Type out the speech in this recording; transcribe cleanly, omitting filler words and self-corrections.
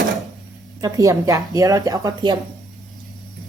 กระเทียมจ้ะเดี๋ยวเราจะเอากระเทียม